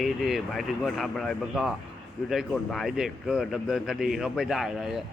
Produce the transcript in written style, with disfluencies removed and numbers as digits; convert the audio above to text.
นี่หมายถึงว่าทำอะไรมันก็อยู่ในกฎหมายเด็กก็ดำเนินคดีเขาไม่ได้อะไร